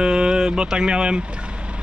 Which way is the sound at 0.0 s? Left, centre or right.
Centre.